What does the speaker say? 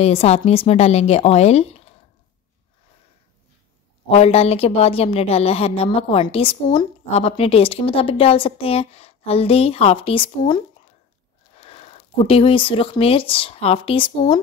साथ में इसमें डालेंगे ऑयल। ऑयल डालने के बाद ये हमने डाला है नमक 1 टीस्पून, आप अपने टेस्ट के मुताबिक डाल सकते हैं। हल्दी हाफ टी स्पून, कुटी हुई सुरख मिर्च हाफ टी स्पून।